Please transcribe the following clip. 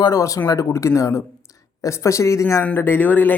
ഒരുപാട് വർഷങ്ങളായിട്ട് കുടിക്കുന്നതാണ്. എസ്പെഷ്യലി ഇത് ഞാൻ എന്റെ ഡെലിവറിയിലെ.